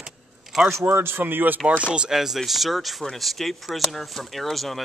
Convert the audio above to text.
Harsh words from the U.S. Marshals as they search for an escaped prisoner from Arizona.